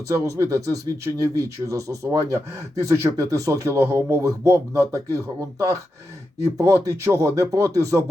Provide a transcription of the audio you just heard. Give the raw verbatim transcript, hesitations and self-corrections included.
Це, розумієте, це свідчення відчаю, застосування тисяча п'ятисот кілограмових бомб на таких ґрунтах. І проти чого? Не проти забудови.